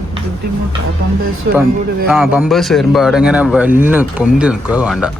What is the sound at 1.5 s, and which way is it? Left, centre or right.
Speech, right.